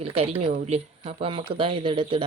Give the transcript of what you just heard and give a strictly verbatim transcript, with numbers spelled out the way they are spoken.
കരിഞ്ഞു പോകില്ലേ. അപ്പോൾ നമുക്കിതാ ഇതെടുത്തിടാം.